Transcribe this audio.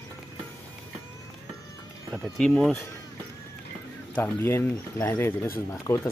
Repetimos, también la gente que tiene sus mascotas.